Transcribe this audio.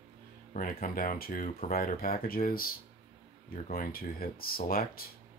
We're going to come down to provider packages. You're going to hit select.